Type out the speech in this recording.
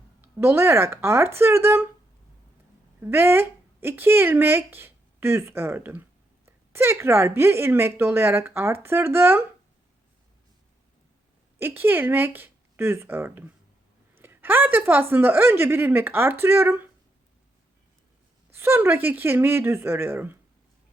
Dolayarak artırdım ve 2 ilmek düz ördüm. Tekrar bir ilmek dolayarak arttırdım. 2 ilmek düz ördüm. Her defasında önce bir ilmek artırıyorum. Sonraki iki ilmeği düz örüyorum.